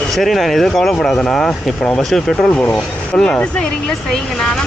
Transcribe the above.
சரி, நான் எதுவும் கவலைப்படாதண்ணா. இப்போ நான் ஃபஸ்ட்டு பெட்ரோல் போடுவோம். சொல்லலாம். செய்றீங்களா செய்யுங்க. நான்.